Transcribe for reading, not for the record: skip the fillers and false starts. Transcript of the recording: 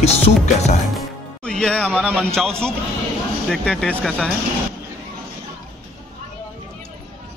कि सूप कैसा है। तो ये है हमारा मंचाओ सूप, देखते हैं टेस्ट कैसा है।